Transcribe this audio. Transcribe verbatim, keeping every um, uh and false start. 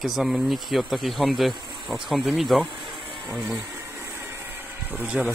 Takie zamienniki od takiej Hondy, od Hondy Mido. Oj mój rudziele.